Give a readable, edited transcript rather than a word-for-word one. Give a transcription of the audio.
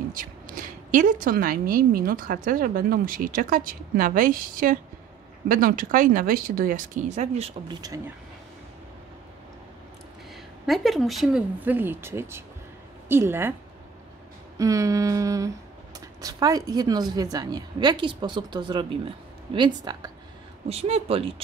Ile co najmniej minut harcerze będą musieli czekać na wejście, będą czekali na wejście do jaskini? Zawierz obliczenia. Najpierw musimy wyliczyć, ile trwa jedno zwiedzanie. W jaki sposób to zrobimy? Więc tak, musimy policzyć.